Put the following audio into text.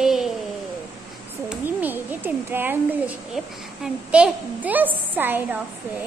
So we made it in triangular shape and take this side of it.